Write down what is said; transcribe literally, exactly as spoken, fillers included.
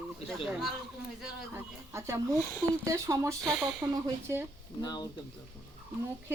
আচ্ছা, মুখ খুলতে সমস্যা কখনো হয়েছে? না, ওরকম তো কোনো। মুখে।